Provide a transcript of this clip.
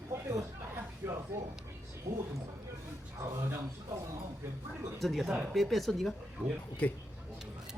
껍데기 딱 비벼갖고 그거 먹어요. 그냥 씻다 보면 그게 불리거든. 네가 다 뺐어 네가? 오케이.